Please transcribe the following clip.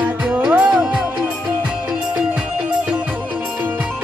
जो।